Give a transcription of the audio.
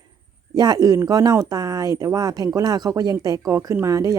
หญ้าอื่นก็เน่าตาย แต่ว่าแพงโกล่าเขาก็ยังแตกกอขึ้นมาได้